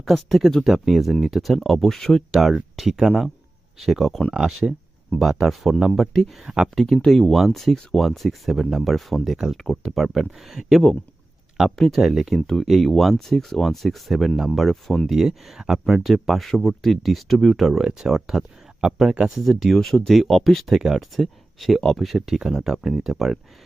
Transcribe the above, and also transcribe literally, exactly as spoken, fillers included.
কাছ থেকে যদি আপনি এজেন্ট নিতে চান, অবশ্যই তার ঠিকানা, সে কখন আসে বা তার ফোন নাম্বারটি আপনি কিন্তু এই one six one six seven নাম্বারে ফোন দিয়ে কালেক্ট করতে পারবেন। এবং আপনি চাইলে কিন্তু এই one six one six seven নাম্বারে ফোন দিয়ে আপনার যে পার্শ্ববর্তী ডিস্ট্রিবিউটার রয়েছে, অর্থাৎ আপনার কাছে যে ডিওসো যেই অফিস থেকে আসছে সেই অফিসের ঠিকানাটা আপনি নিতে পারেন।